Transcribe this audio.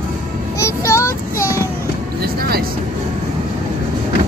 It's so scary. It's nice.